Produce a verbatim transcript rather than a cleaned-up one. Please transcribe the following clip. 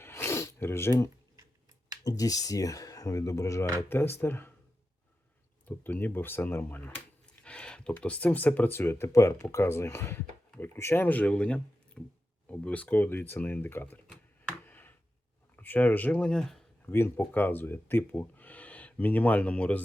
Режим D C відображає тестер. Тобто ніби все нормально. Тобто з цим все працює. Тепер показуємо. Виключаємо живлення. Обов'язково дивіться на індикатор. Включаю живлення, він показує типу мінімальному.